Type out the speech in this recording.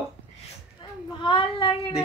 ভাল লাগে না।